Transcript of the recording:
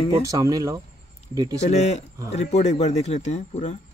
Report सामने लाओ, DTC. पहले रिपोर्ट एक बार देख लेते हैं पूरा।